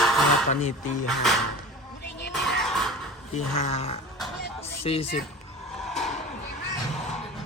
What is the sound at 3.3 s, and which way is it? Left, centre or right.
Speech, left.